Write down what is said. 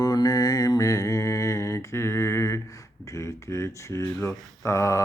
মেঘে ঢেকেছিল।